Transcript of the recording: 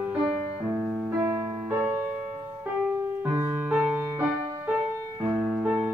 (no speech)